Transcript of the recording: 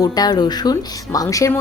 গোটা রসুন মাংসের।